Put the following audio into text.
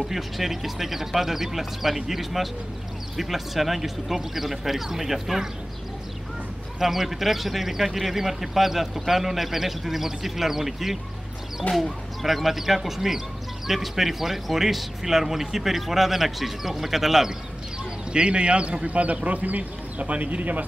Οποίος ξέρει και στέκεται πάντα δίπλα στις πανηγύρις μας, δίπλα στις ανάγκες του τόπου και τον ευχαριστούμε γι' αυτό. Θα μου επιτρέψετε ειδικά, κύριε Δήμαρχε, πάντα το κάνω, να επαινέσω τη Δημοτική Φιλαρμονική, που πραγματικά κοσμεί και τις περιφορές. Χωρίς φιλαρμονική περιφορά δεν αξίζει, το έχουμε καταλάβει. Και είναι οι άνθρωποι πάντα πρόθυμοι, τα πανηγύρια μας.